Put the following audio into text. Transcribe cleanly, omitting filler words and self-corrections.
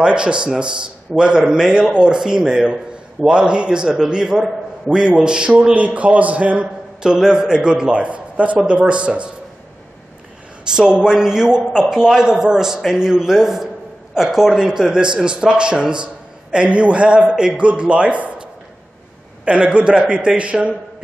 Righteousness, whether male or female, while he is a believer, we will surely cause him to live a good life. That's what the verse says. So when you apply the verse and you live according to these instructions and you have a good life and a good reputation,